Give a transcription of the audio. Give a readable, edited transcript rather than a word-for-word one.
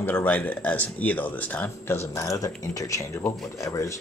I'm going to write it as an E though this time. Doesn't matter, they're interchangeable, whatever is.